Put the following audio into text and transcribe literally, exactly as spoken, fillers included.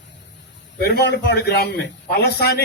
పెరుమాళ్ళపాడు గ్రామమే. పలసాని.